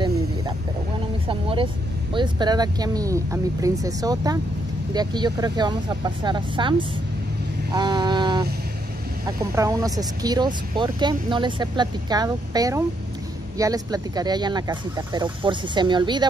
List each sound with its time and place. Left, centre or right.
1.2 s speech: centre
7.7 s vehicle: centre
9.6 s speech: centre